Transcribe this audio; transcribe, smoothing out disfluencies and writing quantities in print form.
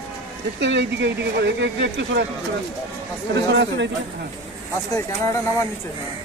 একটু এইদিকে এইদিকে করে, একটু একটু সরে আসুন, সরে আসুন, একটু সরে আসুন এইদিকে। হ্যাঁ। আস্তে, ক্যামেরাটা নামার নিচে।